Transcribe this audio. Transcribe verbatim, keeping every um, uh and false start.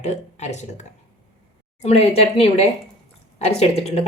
അരച്ചെടുക്കാം. നമ്മുടെ ചട്നി ഇവിടെ അരച്ചെടുത്തിട്ടുണ്ട്.